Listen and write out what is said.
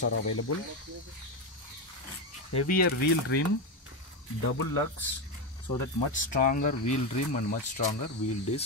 Are available. Heavier wheel rim, double lugs, so that much stronger wheel rim and much stronger wheel disc.